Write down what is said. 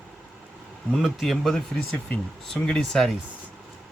380 free shipping, Sungudi sarees.